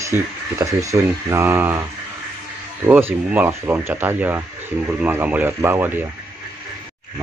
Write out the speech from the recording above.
Kita susun. Nah, tuh simbol mah langsung loncat aja. Simbol mah nggak mau lewat bawah dia.